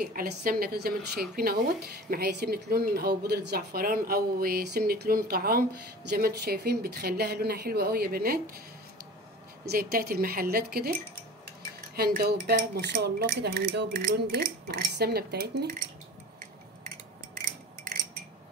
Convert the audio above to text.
على السمنة كده زي ما أنتم شايفين اهوت. معايا سمنه لون أو بودره زعفران أو سمنه لون طعام، زي ما أنتم شايفين بتخليها لونها حلو قوي يا بنات، زي بتاعه المحلات كده. هندوب بقى ما شاء الله كده، هندوب اللون ده مع السمنة بتاعتنا.